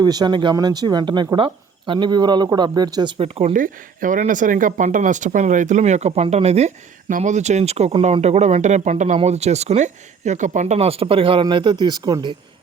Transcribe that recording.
ఈ విషయాన్ని గమనించి వెంటనే కూడా అన్ని వివరాలు కూడా అప్డేట్ చేసి పెట్టుకోండి. ఎవరైనా సరే ఇంకా పంట నష్టపోయిన రైతులు మీ యొక్క పంట అనేది నమోదు చేయించుకోకుండా ఉంటే కూడా వెంటనే పంట నమోదు చేసుకుని ఈ యొక్క పంట నష్టపరిహారాన్ని అయితే తీసుకోండి.